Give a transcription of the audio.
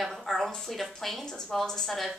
Have our own fleet of planes as well as a set of